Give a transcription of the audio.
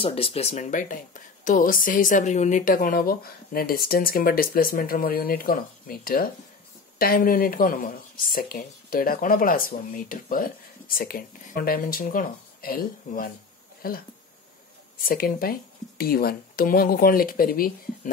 Displacement by time. ତ ସେ ହିସାବରେ ୟୁନିଟଟା କ'ଣ ହବ ନା ଡିଷ୍ଟାନ୍ସ କିମ୍ବା ଡିସପ୍ଲେସମେଣ୍ଟର ମୋର ୟୁନିଟ୍ କ'ଣ? ମିଟର। ଟାଇମ୍ର ୟୁନିଟ୍ କ'ଣ ମୋର? ସେକେଣ୍ଡ। ତ ଏଇଟା କ'ଣ ପଳା ଆସିବ? Metre per second. Dimension କ'ଣ? L1 ହେଲା। ସେକେଣ୍ଡ ପାଇଁ T1। ତ ମୁଁ ଆକୁ କ'ଣ ଲେଖିପାରିବି?